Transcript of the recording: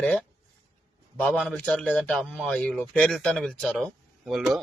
బాబా అని పిలిచారు, లేదంటే అమ్మ వీళ్ళు పేర్లతోనే పిలిచారు వాళ్ళు.